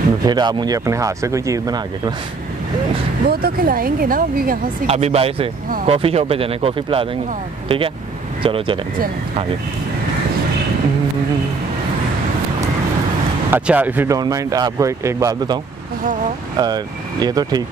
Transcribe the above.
फिर आप मुझे अपने हाथ से कोई चीज़ बना के खिला। वो तो खिलाएंगे ना अभी यहाँ से। अभी बाहर से। हाँ। कॉफ़ी शॉप पे चलें, कॉफ़ी पिला देंगे। हाँ। ठीक है, चलो चलें। चलें। आगे। अच्छा, if you don't mind आपको एक बात बताऊं? हाँ। ये तो ठीक।